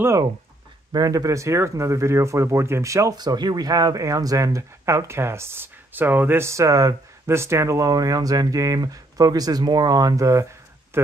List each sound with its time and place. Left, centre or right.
0.9 s speech: right
3.2 s speech: right
7.2 s speech: right